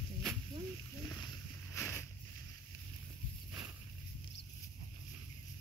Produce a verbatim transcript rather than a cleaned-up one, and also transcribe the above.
One.